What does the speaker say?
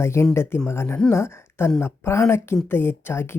ಹೆಂಡತಿ ಮಗನನ್ನ ತನ್ನ ಪ್ರಾಣಕ್ಕಿಂತ ಹೆಚ್ಚಾಗಿ.